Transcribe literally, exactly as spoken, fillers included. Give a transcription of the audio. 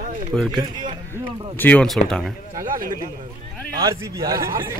போயிருக்கு. ஜியோன்னு சொல்லிட்டாங்க.